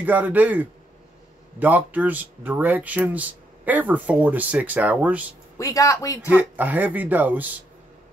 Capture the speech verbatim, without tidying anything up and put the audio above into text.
You got to do. Doctor's directions every four to six hours. We got, we Hit a heavy dose.